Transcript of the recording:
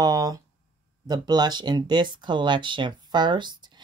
The blush in this collection first.